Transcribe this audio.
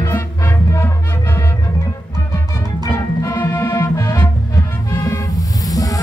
(no speech)